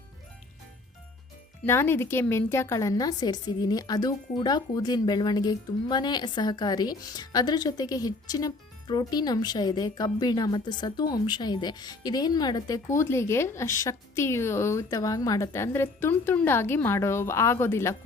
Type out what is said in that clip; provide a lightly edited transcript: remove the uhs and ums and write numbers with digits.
ನಾನು ಇದಕ್ಕೆ ಮೆಂತ್ಯ ಕಾಳನ್ನು ಸೇರಿಸಿದ್ದೀನಿ. ಅದು ಕೂಡ ಕೂದಲಿನ ಬೆಳವಣಿಗೆಗೆ ತುಂಬಾ ಸಹಕಾರಿ. ಅದರ ಜೊತೆಗೆ ಹೆಚ್ಚಿನ ಪ್ರೋಟೀನ್ ಅಂಶ ಇದೆ, ಕಬ್ಬಿಣ ಮತ್ತು ಸತು ಅಂಶ ಇದೆ. ಇದೇನು ಮಾಡುತ್ತೆ, ಕೂದಲಿಗೆ ಶಕ್ತಿಯುತವಾಗಿ ಮಾಡುತ್ತೆ. ಅಂದರೆ ತುಂಡು ತುಂಡಾಗಿ ಆಗೋದಿಲ್ಲ.